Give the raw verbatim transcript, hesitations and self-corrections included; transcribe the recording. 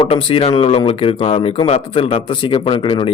ஓட்டம் சீரான அளவில் உங்களுக்கு இருக்க ஆரம்பிக்கும். ரத்தத்தில் ரத்த சிகப்பணுக்களினுடைய.